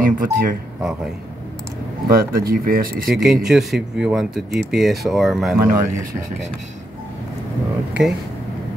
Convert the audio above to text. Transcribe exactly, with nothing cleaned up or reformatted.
Input here. Okay. But the G P S is the You can choose if you want to G P S or manual. Manual, yes, yes, okay. yes, yes. Okay.